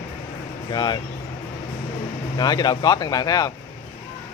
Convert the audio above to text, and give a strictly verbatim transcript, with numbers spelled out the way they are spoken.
Rồi. Đó, chế độ code các bạn thấy không?